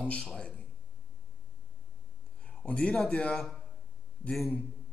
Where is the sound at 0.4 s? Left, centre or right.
Centre.